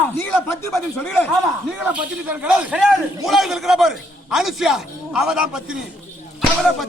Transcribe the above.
நீங்கள பத்தினி பத்தினி சொல்றீங்களே, நீங்கள பத்தினி தான் கிடையாது. கிடையாது. மூணாவது இருக்கிற பாரு அனுசியா, அவதான் பத்தினி, அவதான்.